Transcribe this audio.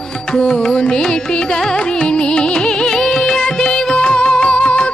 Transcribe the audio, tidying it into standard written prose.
Koneti దరిణి. Adivo.